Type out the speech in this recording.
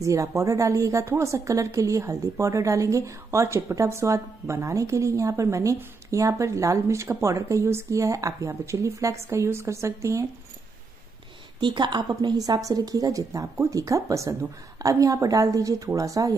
जीरा पाउडर डालिएगा, थोड़ा सा कलर के लिए हल्दी पाउडर डालेंगे और चटपटा स्वाद बनाने के लिए यहाँ पर मैंने यहाँ पर लाल मिर्च का पाउडर का यूज किया है। आप यहाँ पर चिल्ली फ्लेक्स का यूज कर सकते हैं। तीखा आप अपने हिसाब से रखिएगा जितना आपको तीखा पसंद हो। अब यहाँ पर डाल दीजिए थोड़ा सा।